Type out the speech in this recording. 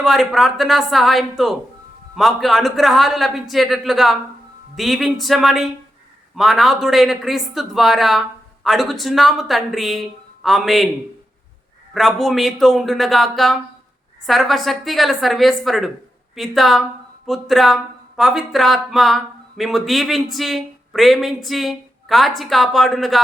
వారి ప్రార్థనా సహాయంతో మాకు అనుగ్రహాలు లభించేటట్లుగా దీవించమని మా నాథుడైన క్రీస్తు ద్వారా అడుగుచున్నాము తండ్రి. ఆమేన్. ప్రభు మీతో ఉండునగాక. సర్వశక్తిగల సర్వేశ్వరుడు పిత, పుత్ర, పవిత్రాత్మ మిమ్ము దీవించి, ప్రేమించి, కాచి కాపాడునుగా.